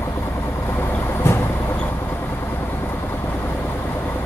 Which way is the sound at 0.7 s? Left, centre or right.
Left.